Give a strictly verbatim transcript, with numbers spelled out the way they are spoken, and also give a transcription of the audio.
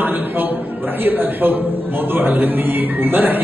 عن الحب، ورح يبقى الحب موضوع الغنية وما رح.